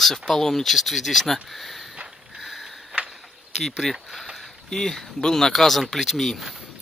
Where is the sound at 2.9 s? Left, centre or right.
Right.